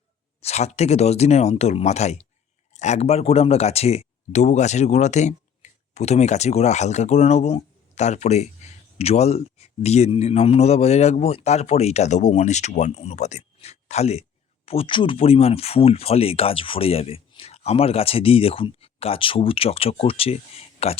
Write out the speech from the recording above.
7 থেকে 10 দিনের অন্তর মাথায় একবার করে আমরা গাছে দেবো। গাছের গোড়াতে প্রথমে গাছের গোড়া হালকা করে নেবো, তারপরে জল দিয়ে নম্রতা বজায় রাখবো, তারপরে এটা দেবো 1:1 অনুপাতে। তাহলে প্রচুর পরিমাণ ফুল ফলে গাছ ভরে যাবে। আমার গাছে দিই দেখুন, গাছ সবুজ চকচক করছে গাছ।